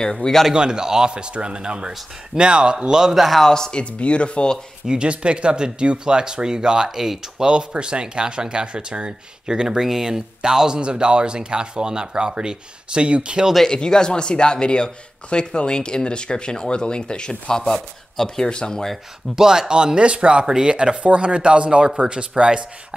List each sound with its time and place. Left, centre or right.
0.1 s speech: centre
0.5 s speech: centre
3.4 s speech: centre
3.8 s speech: left
4.8 s speech: right
7.4 s speech: right
13.7 s speech: centre
19.3 s speech: centre